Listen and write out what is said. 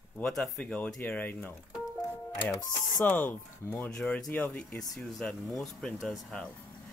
What I figure out here right now, I have solved majority of the issues that most printers have.